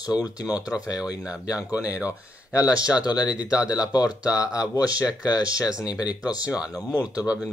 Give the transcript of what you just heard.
Suo ultimo trofeo in bianco-nero e ha lasciato l'eredità della porta a Wojciech Szczesny per il prossimo anno, molto probabilmente.